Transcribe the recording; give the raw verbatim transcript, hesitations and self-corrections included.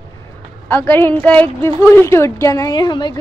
अगर इनका एक भी फूल टूट गया ना, ये हमें।